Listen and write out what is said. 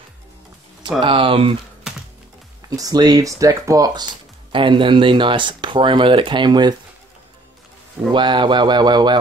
Sleeves, deck box, and then the nice promo that it came with. Wow, wow, wow, wow, wow.